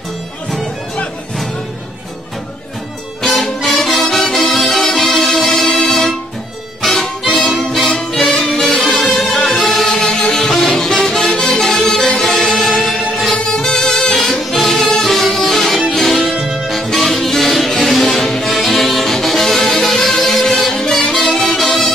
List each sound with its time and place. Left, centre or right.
3.2 s music: centre
6.8 s harmonica: centre
7.2 s music: centre
10.0 s music: left
10.3 s music: centre
13.3 s music: centre
15.0 s music: centre